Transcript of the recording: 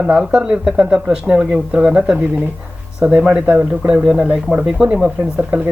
4ರಲ್ಲಿರ್ತಕ್ಕಂಥ ಪ್ರಶ್ನೆಗಳಿಗೆ ಉತ್ತರಗಳನ್ನು ತಂದಿದ್ದೀನಿ. ಸೊ ದಯಮಾಡಿ ತಾವೆಲ್ಲರೂ ಕೂಡ ವಿಡಿಯೋನ ಲೈಕ್ ಮಾಡಬೇಕು, ನಿಮ್ಮ ಫ್ರೆಂಡ್ ಸರ್ಕಲ್ಗೆ.